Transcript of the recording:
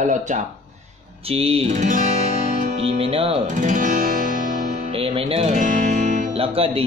เราจับ G E minor A minor แล้วก็ D.